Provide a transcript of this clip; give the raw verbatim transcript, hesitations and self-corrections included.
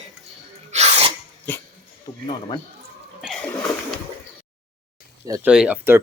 Eh, tugnaw naman. Yeah, Choy, after.